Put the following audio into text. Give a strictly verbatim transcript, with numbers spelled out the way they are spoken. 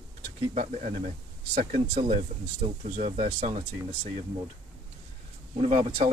to keep back the enemy. Second, to live and still preserve their sanity in a sea of mud. One of our battalion.